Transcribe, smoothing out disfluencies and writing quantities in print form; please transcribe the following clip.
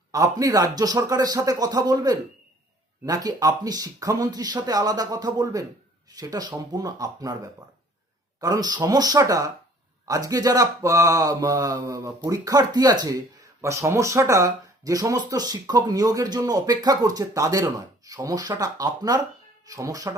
আপনি রাজ্য সরকারের সাথে কথা বলবেন নাকি আপনি শিক্ষামন্ত্রীর সাথে আলাদা কথা বলবেন, সেটা সম্পূর্ণ আপনার ব্যাপার। কারণ সমস্যাটা আজকে যারা পরীক্ষার্থী আছে বা সমস্যাটা যে সমস্ত শিক্ষক নিয়োগের জন্য অপেক্ষা করছে তাদেরও নয়, সমস্যাটা আপনার, সমস্যাটা।